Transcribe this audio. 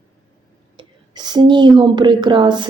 Снігом прикрасили.